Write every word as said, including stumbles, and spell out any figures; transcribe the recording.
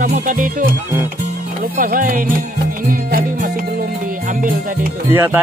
Kamu tadi itu Hmm. lupa saya ini ini tadi masih belum diambil tadi itu. Iya.